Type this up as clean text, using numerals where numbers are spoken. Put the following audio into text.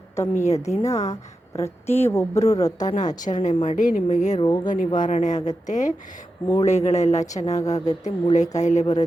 ಸಪ್ತಮಿಯ ದಿನ ಪ್ರತಿಯೊಬ್ಬರು ವ್ರತನ ಆಚರಣೆ ಮಾಡಿ, ನಿಮಗೆ ರೋಗ ನಿವಾರಣೆ ಆಗುತ್ತೆ, ಮೂಳೆಗಳೆಲ್ಲ ಚೆನ್ನಾಗಾಗುತ್ತೆ, ಮೂಳೆ ಕಾಯಿಲೆ ಬರೋದು.